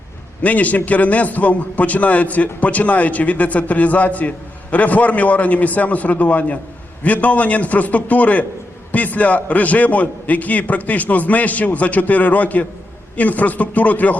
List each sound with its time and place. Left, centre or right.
0.4 s a man's voice: left